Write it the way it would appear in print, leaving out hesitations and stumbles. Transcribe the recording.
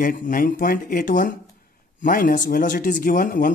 Get 9.81 minus velocity is given.